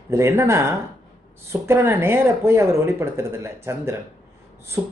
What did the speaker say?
இதுல என்னன்னா, சுக்கிரனை நேர போய் அவர் ஒளிப்படுத்துறது இல்லை, சந்திரன்.